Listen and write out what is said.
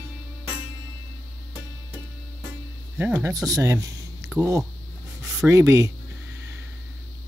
Yeah, that's the same. Cool. Freebie.